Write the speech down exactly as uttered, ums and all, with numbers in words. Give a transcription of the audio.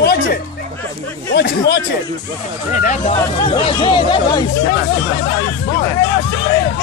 Watch it. Watch it, watch it. Man, that dog. That dog is smart.